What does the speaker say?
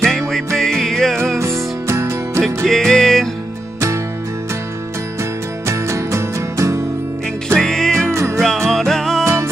Can't we be us again? In clear autumn.